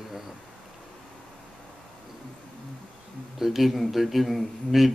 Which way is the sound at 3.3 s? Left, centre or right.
Centre.